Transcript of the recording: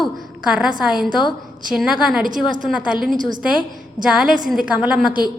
కర్ర సాయంతో చిన్నగా నడిచి వస్తున్న తల్లిని చూస్తే జాలేసింది కమలమ్మకి.